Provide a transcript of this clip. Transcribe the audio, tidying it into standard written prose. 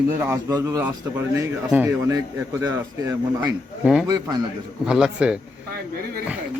আসবো আসবো আসতে পারিনি আজকে, অনেক এক কথা আজকে এমন আইন খুবই ফাইন লাগতেছে। ভালো লাগছে। Fine, very very fine.